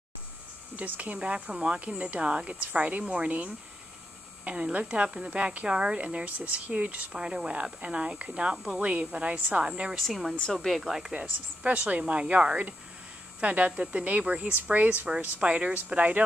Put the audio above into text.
Just came back from walking the dog. It's Friday morning, and I looked up in the backyard, and there's this huge spider web, and I could not believe what I saw. I've never seen one so big like this, especially in my yard. Found out that the neighbor, he sprays for spiders, but I don't.